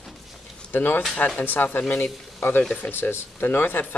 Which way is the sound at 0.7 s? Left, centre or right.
Left.